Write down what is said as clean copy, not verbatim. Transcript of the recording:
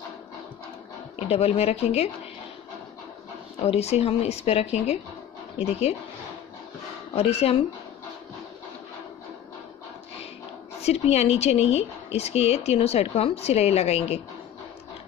ये डबल में रखेंगे और इसे हम इस पे रखेंगे, ये देखिए। और इसे हम सिर्फ यहाँ नीचे नहीं, इसके ये तीनों साइड को हम सिलाई लगाएंगे।